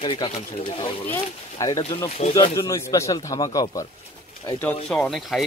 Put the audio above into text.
কাতান শাড়ি যেটা বলে। আর এটার জন্য পূজার জন্য স্পেশাল ধামাকা অফার। এটা হচ্ছে অনেক হাই।